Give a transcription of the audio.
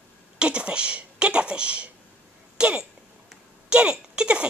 Get the fish. Get that fish. Get it. Get it. Get the fish.